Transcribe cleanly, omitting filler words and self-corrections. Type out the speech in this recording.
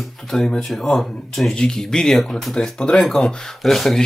Tutaj macie, o, część dzikich Billy, akurat tutaj jest pod ręką, reszta gdzieś.